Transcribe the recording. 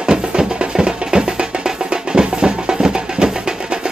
(no speech)